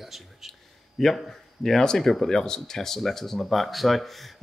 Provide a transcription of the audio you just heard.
Actually, Rich. Yep. Yeah, I've seen people put the other sort of tests or letters on the back. So.